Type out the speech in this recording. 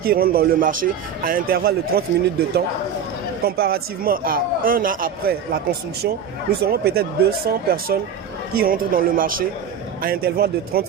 Qui rentrent dans le marché à un intervalle de 30 minutes de temps. Comparativement à un an après la construction, nous serons peut-être 200 personnes qui rentrent dans le marché à un intervalle de 30.